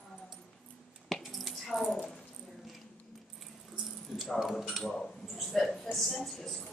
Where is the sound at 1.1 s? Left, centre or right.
Centre.